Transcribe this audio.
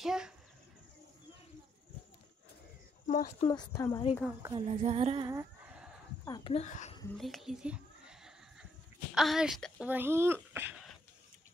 क्या मस्त मस्त हमारे गांव का नज़ारा है, आप लोग देख लीजिए। आज वहीं।